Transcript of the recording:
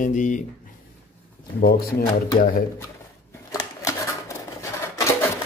जी box में और क्या है।